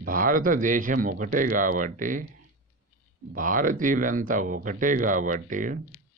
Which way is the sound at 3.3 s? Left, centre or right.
Right.